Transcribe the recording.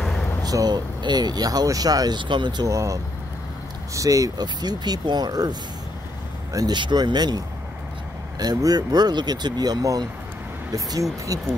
So, hey, Yahawashi is coming to save a few people on earth and destroy many. And we're looking to be among the few people.